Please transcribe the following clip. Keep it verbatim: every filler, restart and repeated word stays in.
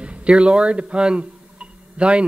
Dear Lord, upon thy